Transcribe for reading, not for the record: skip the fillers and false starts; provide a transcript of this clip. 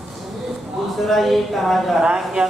दूसरा ये कहा जा रहा है कि।